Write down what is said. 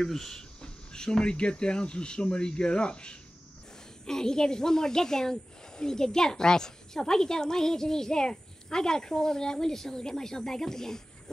Gave us so many get downs and so many get ups. And he gave us one more get down than he did get ups. Right. So if I get down on my hands and knees there, I got to crawl over to that windowsill to get myself back up again.